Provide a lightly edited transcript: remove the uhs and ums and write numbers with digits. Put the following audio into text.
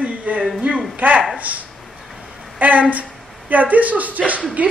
The new cats. And yeah, this was just to give